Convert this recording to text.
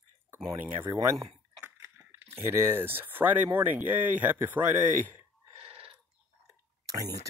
Good morning, everyone. It is Friday morning. Yay, happy Friday. I need to